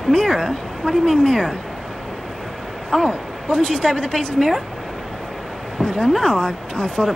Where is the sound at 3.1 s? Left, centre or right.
Centre.